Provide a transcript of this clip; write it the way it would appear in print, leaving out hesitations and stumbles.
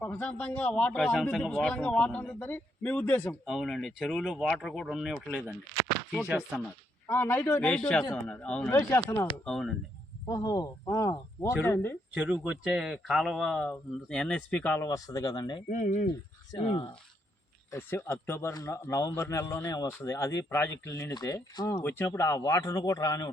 ప్రశాంతంగా వాటర్ ప్రశాంతంగా water water ఉంటుందండి. అందుద్దని మీ ఉద్దేశం. అవునండి. చెరువులో వాటర్ కూడా ఉండనివ్వట్లేదండి, తీసేస్తున్నారు. నైట్ వేస్ట్ చేస్తున్నారు. వేస్ట్ అవునండి. చేస్తున్నారు. అవునండి. ఓహో, ఓకే అండి. చెరువుకి వచ్చే కాలువ ఎన్ఎస్పి కాలువ వస్తుంది కదండి. అక్టోబర్ నవంబర్ నెలలోనే వస్తుంది. అది ప్రాజెక్టులు నిండితే వచ్చినప్పుడు ఆ వాటర్ను కూడా రాని.